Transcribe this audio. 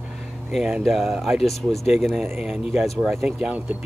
And I just was digging it, and you guys were, I think, down at the